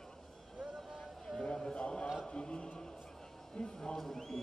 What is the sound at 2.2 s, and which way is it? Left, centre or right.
Chant, left.